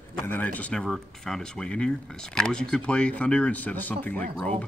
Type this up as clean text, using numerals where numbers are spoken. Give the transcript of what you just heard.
And then I just never found its way in here. I suppose you could play Thunder instead of something like Robe.